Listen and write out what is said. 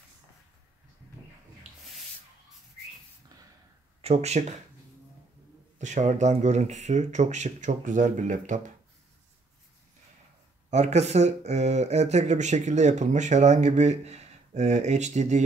Çok şık. Dışarıdan görüntüsü çok şık, çok güzel bir laptop. Arkası entegre bir şekilde yapılmış. Herhangi bir HDD.